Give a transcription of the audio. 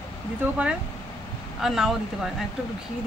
দিতেও পারেন আর নাও দিতে পারেন। একটু একটু ঘি।